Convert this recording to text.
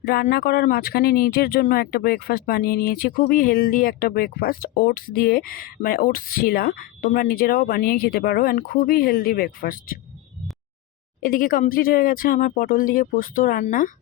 রান্না করার মাঝখানে নিজের জন্য একটা ব্রেকফাস্ট বানিয়ে নিয়েছি, খুবই হেলদি একটা ব্রেকফাস্ট, ওটস দিয়ে, মানে ওটস শিলা, তোমরা নিজেরাও বানিয়ে খেতে পারো অ্যান্ড খুবই হেলদি ব্রেকফাস্ট। এদিকে কমপ্লিট হয়ে গেছে আমার পটল দিয়ে পোস্ত রান্না।